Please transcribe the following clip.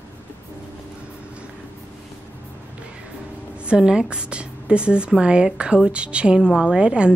So next, this is my Coach chain wallet, and